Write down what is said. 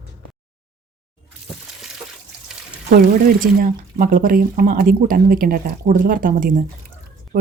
കൊഴുവട മേടിച്ച് കഴിഞ്ഞാൽ മക്കൾ പറയും, അമ്മ അധികം കൂട്ടാനൊന്നും വെക്കണ്ട കേട്ടാ, കൂടുതൽ വറുത്താൽ മതിയെന്ന്.